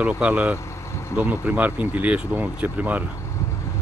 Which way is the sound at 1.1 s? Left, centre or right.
Right.